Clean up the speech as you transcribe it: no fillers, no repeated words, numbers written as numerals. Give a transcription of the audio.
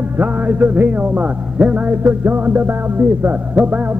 Baptized of him. And after John the Baptist about